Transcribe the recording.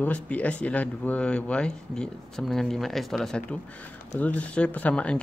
Lurus PS ialah 2y sama dengan 5x tolak 1. Lepas tu sesuai persamaan.